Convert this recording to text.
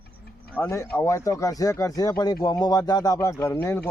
અને અવાજ તો કરશે કરશે, પણ એ ગોમમાં વાત જાત આપણા ઘરને ને.